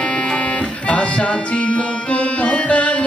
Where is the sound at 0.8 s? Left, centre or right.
Left.